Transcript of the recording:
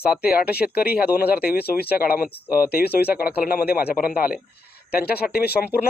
7 ते 8 शेतकरी ह्या 2023-24च्या काळामध्ये, 23-24च्या कालखंडामध्ये माझ्यापर्यंत आले. त्यांच्यासाठी मी संपूर्ण.